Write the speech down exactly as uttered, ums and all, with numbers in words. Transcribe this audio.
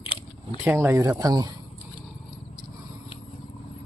ผมแท่งอะไรอยู่ครับทางนี้